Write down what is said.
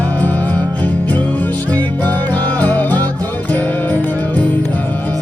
दृष्टी पडावा तो जग.